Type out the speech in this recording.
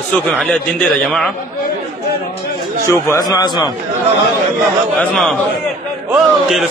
السوق في محلية الدندر يا جماعة. شوفوا، اسمع اسمع اسمع، كيلو.